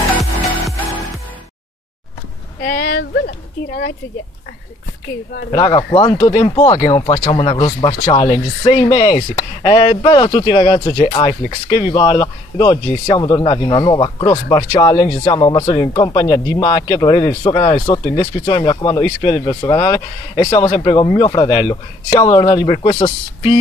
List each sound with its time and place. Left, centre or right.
0.1 s music: centre
2.6 s speech: left
5.5 s speech: centre